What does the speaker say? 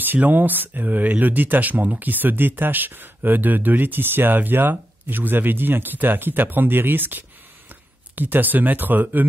Silence et le détachement. Donc il se détache de Laetitia Avia. Et je vous avais dit, hein, quitte à prendre des risques, quitte à se mettre